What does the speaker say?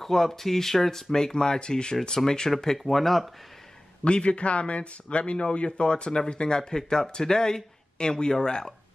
Club t-shirts make my t-shirts. So make sure to pick one up. Leave your comments. Let me know your thoughts on everything I picked up today. And we are out.